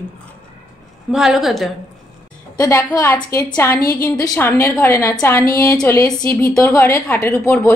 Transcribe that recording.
ভালো খেতে। তো দেখো আজকে চা নিয়ে কিন্তু সামনের ঘরে না, চা নিয়ে চলে এসেছি ভিতর ঘরে, খাটের উপর।